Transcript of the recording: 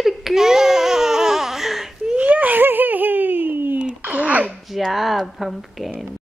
Good girl. Yay! Good job, Pumpkin.